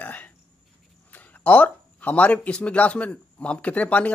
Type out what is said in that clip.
है। और हमारे इसमें ग्लास में हम कितने पानी।